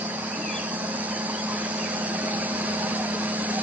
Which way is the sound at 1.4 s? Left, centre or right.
Right.